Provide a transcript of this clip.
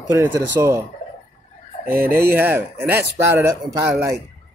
Put it into the soil. And there you have it. And that sprouted up in probably like